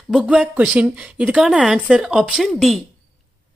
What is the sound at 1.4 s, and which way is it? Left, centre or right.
A woman's voice, centre.